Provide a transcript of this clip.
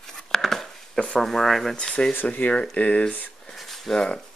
The firmware, I meant to say. So here is the